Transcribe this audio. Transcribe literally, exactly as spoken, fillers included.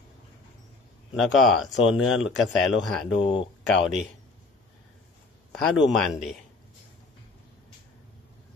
แล้วก็โซนเนื้อกระแสโลหะดูเก่าดี พระดูมันดี